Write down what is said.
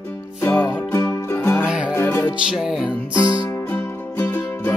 Thought I had a chance.